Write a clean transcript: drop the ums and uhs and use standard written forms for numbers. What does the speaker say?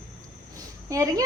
ഇറങ്ങി.